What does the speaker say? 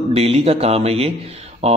Daily का काम है ये।